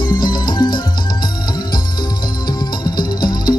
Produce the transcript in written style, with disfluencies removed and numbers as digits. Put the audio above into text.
(no speech)